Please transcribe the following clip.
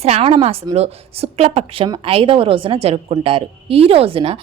శ్రావణ మాసంలో శుక్లపక్షం 5వ రోజున జరుపుకుంటారు. ఈ రోజున